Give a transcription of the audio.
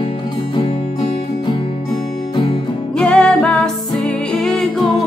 Nye masigu.